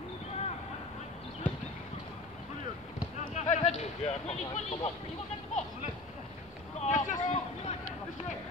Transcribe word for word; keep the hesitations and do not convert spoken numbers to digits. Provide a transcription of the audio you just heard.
Yeah, come on, come on. Yes, yes.